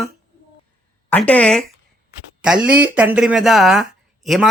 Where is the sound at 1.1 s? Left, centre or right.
Centre.